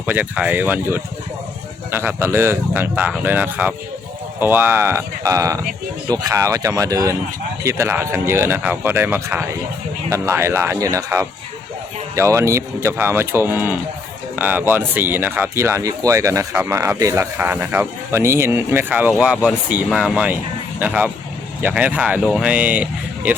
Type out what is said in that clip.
ก็จะขายวันหยุด นะครับตะเลิกต่างๆด้วยนะครับ เพราะว่า ลูกค้าก็จะมาเดินที่ตลาดกันเยอะนะครับ ก็ได้มาขายกันหลายร้านอยู่นะครับ เดี๋ยววันนี้ผมจะพามาชม บอนสีนะครับ ที่ร้านพี่กล้วยกันนะครับ มาอัปเดตราคานะครับ วันนี้เห็นแม่ค้าบอกว่าบอนสีมาใหม่นะครับ อยากให้ถ่ายลงให้